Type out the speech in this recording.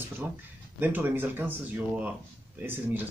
Perdón, dentro de mis alcances, yo, esa es mi